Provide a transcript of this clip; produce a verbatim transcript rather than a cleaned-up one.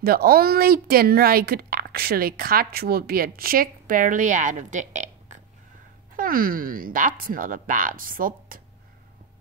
The only dinner I could actually catch would be a chick barely out of the egg. Hmm, that's not a bad thought.